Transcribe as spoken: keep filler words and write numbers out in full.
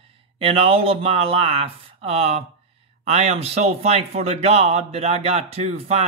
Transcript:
in all of my life. Uh, I am so thankful to God that I got to find.